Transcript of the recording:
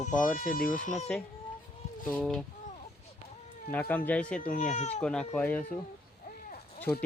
Power છે દિવસનો છે, તો નાકામ જાય છે, તો હું અહીંયા હિંચકો નાખવા આવ્યો છું. છોટી.